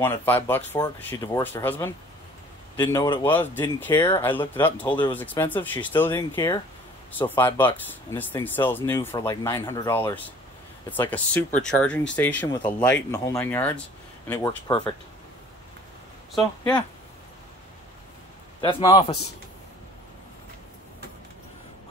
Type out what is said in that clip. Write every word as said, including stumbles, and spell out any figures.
Wanted five bucks for it because she divorced her husband. Didn't know what it was, didn't care. I looked it up and told her it was expensive. She still didn't care. So five bucks. And this thing sells new for like nine hundred dollars. It's like a super charging station with a light and the whole nine yards, and it works perfect. So, yeah. That's my office.